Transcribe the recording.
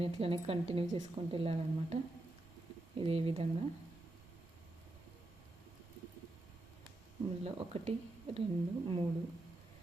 ఇట్లనే కంటిన్యూ చేసుకుంటూ వెళ్ళాలన్నమాట. ఇదే విధంగా మళ్ళీ 1 2 3.